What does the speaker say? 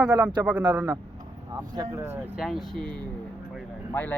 सांगाल आमच्या बघणाऱ्यांना? आमच्याकडं 86 महिला.